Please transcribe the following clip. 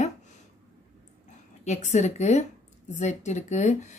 X இருக்குது, jet இருக்குது.